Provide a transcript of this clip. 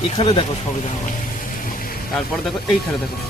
এখানে দেখো সবেদা বাগান, তারপর দেখো এইখানে দেখো।